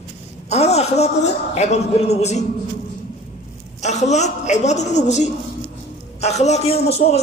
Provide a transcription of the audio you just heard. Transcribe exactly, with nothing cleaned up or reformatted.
আর আখলাক ইবাদত বলে বুঝি, আখলাক ইবাদত বুঝি, আখলাক ইয়ার মসওয়া।